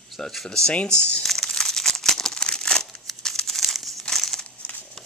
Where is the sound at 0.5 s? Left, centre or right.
Centre.